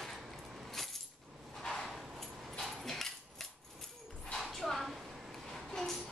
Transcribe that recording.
Chuan.